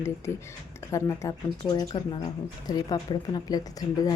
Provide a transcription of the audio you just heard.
देते, कारण आता आपण पोळ्या करणार आहोत. तरी पापड पण आपल्या इथं थंड झाले.